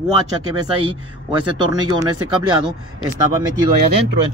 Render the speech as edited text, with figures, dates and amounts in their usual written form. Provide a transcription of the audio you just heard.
Guacha que ves ahí, o ese tornillón, ese cableado, estaba metido ahí adentro.